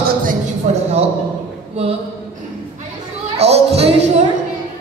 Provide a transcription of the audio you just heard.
Thank you for the help. Work. Okay. Are you sure?